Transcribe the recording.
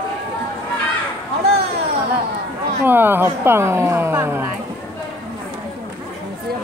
好了，哇，好棒哦！